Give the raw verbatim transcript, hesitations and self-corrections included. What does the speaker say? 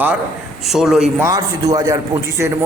আর ষোলোই মার্চ দু হাজার পঁচিশের।